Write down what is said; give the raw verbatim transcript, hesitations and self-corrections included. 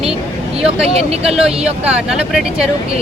ఈ యొక్క ఎన్నికల్లో ఈ యొక్క నల్లపరెడ్డి చెరువుకి.